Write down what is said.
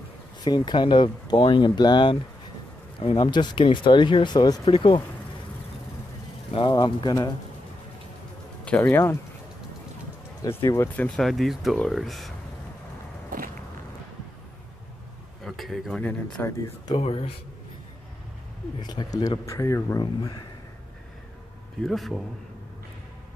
Seemed kind of boring and bland. I mean, I'm just getting started here, so it's pretty cool. Now I'm gonna carry on. Let's see what's inside these doors. Okay, going in inside these doors, it's like a little prayer room. Beautiful.